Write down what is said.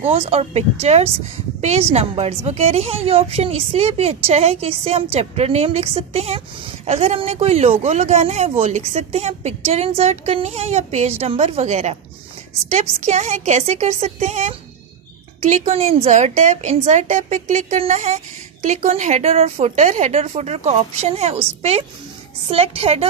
और pictures, page numbers. वो कह रहे हैं ये ऑप्शन इसलिए भी अच्छा है कि इससे हम चैप्टर नेम लिख सकते हैं, अगर हमने कोई लोगो लगाना है वो लिख सकते हैं, पिक्चर इंसर्ट करनी है या पेज नंबर वगैरह। स्टेप्स क्या है, कैसे कर सकते हैं? Click on insert tab, insert tab पे क्लिक करना है। Click on header और footer, header और फुटर का ऑप्शन है उस पर सेलेक्ट हेडर।